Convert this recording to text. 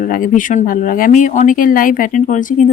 লাগে, ভীষণ ভালো লাগে। আমি অনেকের লাইভ অ্যাটেন্ড করেছি, কিন্তু।